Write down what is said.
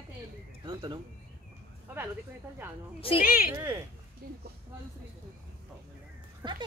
Anong tanong? Vabbè, lo dico in italiano. Sì. Sì.